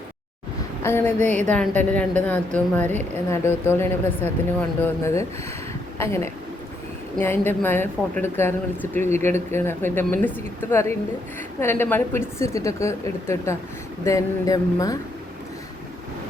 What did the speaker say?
അങ്ങനെ ഇതാണ് എന്റെ രണ്ട് നാത്തൂന്മാർ നടുവത്തോളാണ് പ്രസവത്തിന് കൊണ്ടുവന്നത്. അങ്ങനെ ഞാൻ എന്റെ അമ്മയെ ഫോട്ടോ എടുക്കാറ് വിളിച്ചിട്ട് വീഡിയോ എടുക്കുകയാണ്. അപ്പോൾ എന്റെ അമ്മേനെ ചീത്ത പറയുന്നുണ്ട്. ഞാൻ എന്റെ അമ്മനെ പിടിച്ച് നിർത്തിയിട്ടൊക്കെ എടുത്തിട്ടാ. Then എന്റെ അമ്മ.